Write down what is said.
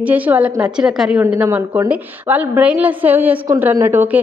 చేసి వాళ్ళకి నచ్చిన కర్రీ వండినాం అనుకోండి, వాళ్ళు బ్రెయిన్లో సేవ్ చేసుకుంటారు అన్నట్టు. ఓకే.